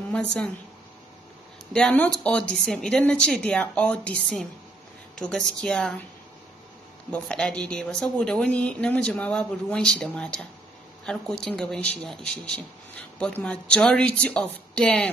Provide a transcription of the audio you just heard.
Mazan, they are not all the same. Idan na ce they are all the same, to gaskiya ban faɗa daidai ba, saboda wani namiji ma babu ruwan shi da mata, harkokin gaban shi ya ishe shi. But majority of them.